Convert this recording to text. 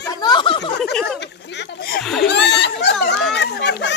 Ano?